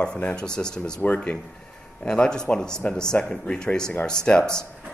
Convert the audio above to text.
Our financial system is working. And I just wanted to spend a second retracing our steps.